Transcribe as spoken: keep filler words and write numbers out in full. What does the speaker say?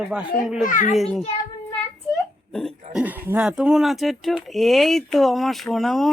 বাসনগুলো ধুয়ে নি। হ্যাঁ, তুমিও নাচো একটু। এই তো আমার সোনামা।